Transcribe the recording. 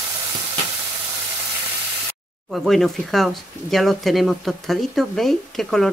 Pues bueno, fijaos, ya los tenemos tostaditos, ¿veis qué color?